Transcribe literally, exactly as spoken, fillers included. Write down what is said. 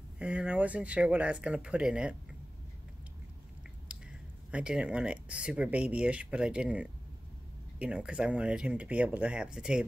And I wasn't sure what I was gonna put in it. I didn't want it super babyish, but I didn't, you know, 'cause I wanted him to be able to have the table.